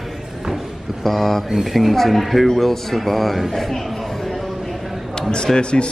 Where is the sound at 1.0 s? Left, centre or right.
Centre.